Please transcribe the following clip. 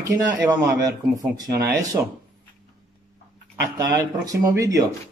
Máquina y vamos a ver cómo funciona eso. Hasta el próximo vídeo.